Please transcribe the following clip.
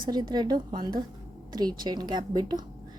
ಸರಿ ಥ್ರೆಡ್ಡು, ಒಂದು 3 chain gap ಬಿಟ್ಟು.